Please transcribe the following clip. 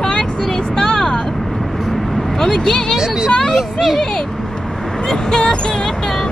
Car accident, stop. I'm gonna get in the car accident.